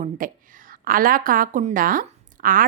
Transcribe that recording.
ఉంటాయి. అలా కాకుండా.